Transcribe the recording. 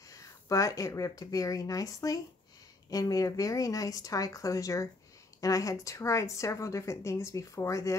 But it ripped very nicely and made a very nice tie closure. And I had tried several different things before this.